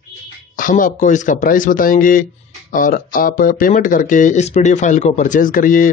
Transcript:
हम आपको इसका प्राइस बताएंगे और आप पेमेंट करके इस PDF file को परचेज़ करिए।